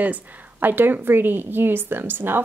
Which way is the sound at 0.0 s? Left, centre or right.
Right.